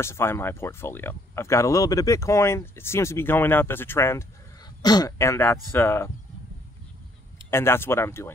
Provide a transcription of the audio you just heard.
Diversify my portfolio. I've got a little bit of Bitcoin. It seems to be going up as a trend, and that's what I'm doing.